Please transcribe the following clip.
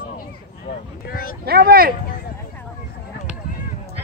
Kelvin.